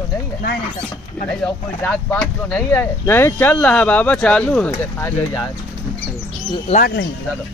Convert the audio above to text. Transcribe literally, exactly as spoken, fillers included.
तो नहीं है? नहीं नहीं सर। नहीं, और कोई लाग पाक तो नहीं है? नहीं, चल रहा बाबा, चालू है। दिखा दो यार। लाग नहीं। चलो।